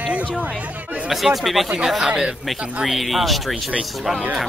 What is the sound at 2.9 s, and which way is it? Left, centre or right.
Speech, centre.